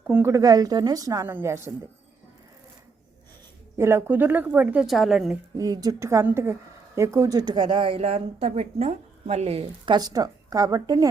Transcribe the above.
కుంకుడుగాయలతోనే స్నానం చేస్తుంది. ఇలా కుదుర్లకు పెడితే చాలండి. ఈ జుట్టుకు అంత ఎక్కువ జుట్టు కదా, ఇలా అంతా పెట్టినా మళ్ళీ కష్టం కాబట్టి నేను.